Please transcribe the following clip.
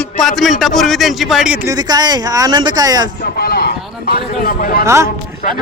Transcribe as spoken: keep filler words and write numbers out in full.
पाच मिनिटापूर्वी त्यांची बाईट घेतली होती. काय आनंद काय आज? हा.